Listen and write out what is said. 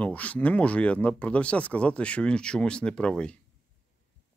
Знову ж, не можу я на продавця сказати, що він в чомусь не правий.